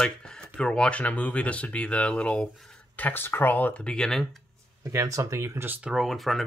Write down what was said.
Like if you were watching a movie, this would be the little text crawl at the beginning. Again, something you can just throw in front of